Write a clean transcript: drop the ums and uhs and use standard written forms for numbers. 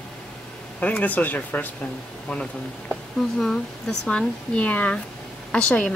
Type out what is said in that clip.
I think this was your first pen, one of them. Mm-hmm. This one? Yeah. I'll show you.